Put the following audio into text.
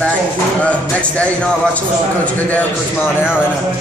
Back next day, you know, I watched a little Coach Goodale, Coach Molinaro, and